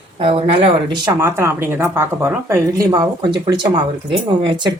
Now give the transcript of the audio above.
ஒரு நல்ல ஒரு டிஷ்ஷாக மாற்றலாம் அப்படிங்கிறதான் பார்க்க போகிறோம். இப்போ இட்லி மாவு கொஞ்சம் புளிச்ச மாவு இருக்குது வச்சிருக்கேன்.